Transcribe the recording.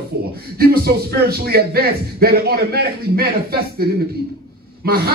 He was so spiritually advanced that it automatically manifested in the people. Muhammad.